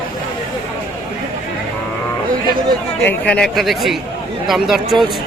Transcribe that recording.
এইখানে একটা দেখছি দাম দর চলছে।